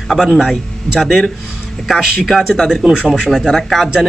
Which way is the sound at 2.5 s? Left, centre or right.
Centre.